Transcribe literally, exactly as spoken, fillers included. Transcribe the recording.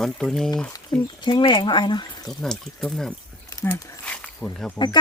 มันตัวใหญ่ แข็งแรงเนาะไอ้เนาะ ตบน้ำกิ๊กตบน้ำ นั่น พุ่นครับผม